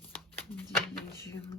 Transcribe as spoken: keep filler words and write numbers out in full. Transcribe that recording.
Дії жінки.